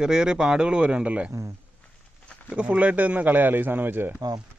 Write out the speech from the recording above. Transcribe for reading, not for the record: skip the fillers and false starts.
ചെറിയ ചെറിയ പാടുകൾ പോലെ ഉണ്ടല്ലേ? ഇതൊക്കെ ഫുള്ളായിട്ട് ഒന്ന് കളയാലേ ഈ സാധനം വെച്ച്. ആ.